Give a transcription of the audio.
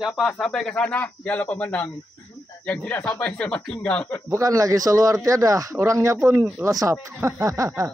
Siapa sampai ke sana, dialah pemenang. Yang tidak sampai, selamat tinggal. Bukan lagi seluar tiada, orangnya pun lesap.